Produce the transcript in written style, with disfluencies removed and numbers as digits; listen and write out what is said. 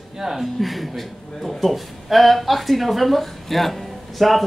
Ja, Tof. 18 november. Ja. Zaterdag.